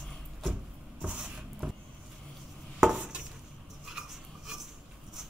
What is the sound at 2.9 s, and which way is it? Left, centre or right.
Dishes, centre.